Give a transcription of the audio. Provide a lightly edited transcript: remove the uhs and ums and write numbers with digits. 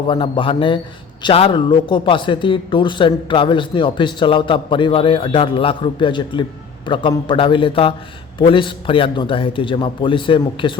હોવાના બહાને ચાર લોકો પાસેથી ટૂર્સ એન્ડ ટ્રાવેલ્સની ઓફિસ ચલાવતા પરિવારે 18 લાખ રૂપિયા જેટલી રકમ પડાવી લેતા પોલીસ ફરિયાદ નોંધાઈ હતી, જેમાં પોલીસે મુખ્ય